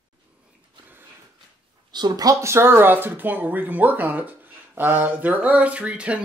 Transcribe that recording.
So to pop the starter off to the point where we can work on it, there are three 10